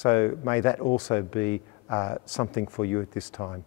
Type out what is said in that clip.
So may that also be something for you at this time.